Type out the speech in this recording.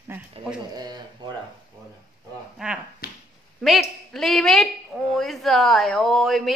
Này, ôi trời. Nào. Mít, limit. Ôi giời ơi, mít.